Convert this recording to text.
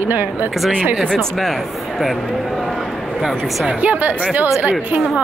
No, let's hope Because I mean, if it's nerfed, then that would be sad. Yeah, but still, like Kingdom Hearts.